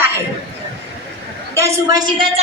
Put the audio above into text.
आहे. त्या सुभाषिताचा.